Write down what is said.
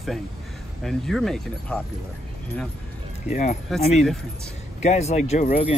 Thing, and you're making it popular, you know? Yeah, I That's the mean, difference. Guys like Joe Rogan.